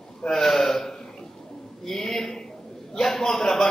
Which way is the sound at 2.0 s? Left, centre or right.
Centre.